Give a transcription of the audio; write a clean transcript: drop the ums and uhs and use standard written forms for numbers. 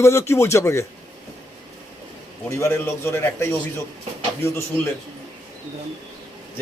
কি বলছে আপনাকে? পরিবারের লোকজনের একটাই অভিযোগ, আপনিও তো শুনলেন।